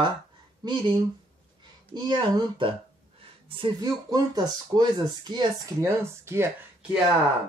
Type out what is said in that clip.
Mirim e a anta. Você viu quantas coisas que as crianças, que a